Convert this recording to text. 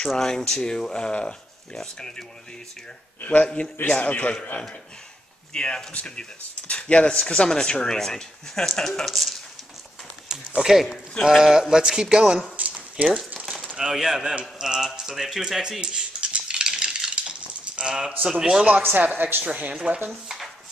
Trying to, yeah. I'm just gonna do one of these here. Well, yeah, okay. Basically where they're at, right? Yeah, I'm just gonna do this. Yeah, that's because I'm going to turn around. Okay, let's keep going. Here. Oh yeah, them. So they have 2 attacks each. So the Warlocks have extra hand weapon?